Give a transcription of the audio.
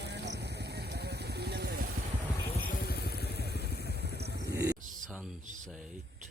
Sunset.